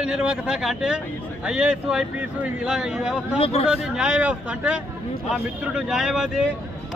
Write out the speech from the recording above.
నిర్వాహక శాఖ అంటే ఐఏఎస్, ఐపీఎస్ ఇలా ఈ వ్యవస్థ. మూడోది న్యాయ వ్యవస్థ అంటే మా మిత్రుడు న్యాయవాది.